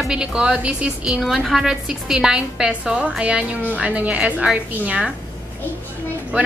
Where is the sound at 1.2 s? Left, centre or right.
Centre.